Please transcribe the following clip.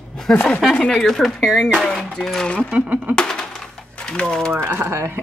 I know you're preparing your own doom. More.